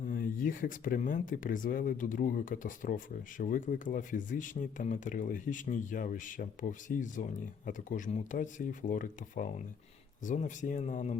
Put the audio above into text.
Їх експерименти призвели до другої катастрофи, що викликала фізичні та метеорологічні явища по всій зоні, а також мутації флори та фауни. Зона всіяна.